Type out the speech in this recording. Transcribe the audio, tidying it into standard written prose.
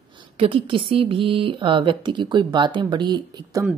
क्योंकि किसी भी व्यक्ति की कोई बातें बड़ी एकदम